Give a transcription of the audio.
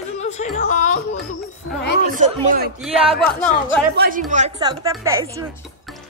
Não chega logo, eu tô com fome. Nossa, mãe, e água? Não, agora pode ir embora, que essa água tá péssima.